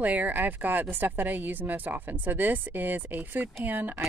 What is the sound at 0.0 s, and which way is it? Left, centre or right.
A woman's voice, right.